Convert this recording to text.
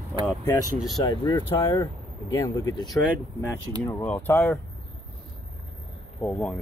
Passenger side rear tire. Again, look at the tread, matching Uniroyal tire. All along.